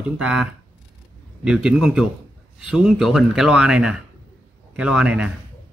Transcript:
Chúng ta điều chỉnh con chuột xuống chỗ hình cái loa này nè, cái loa này nè.